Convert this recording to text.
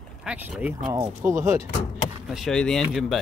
Actually, I'll pull the hood. Let's show you the engine bay.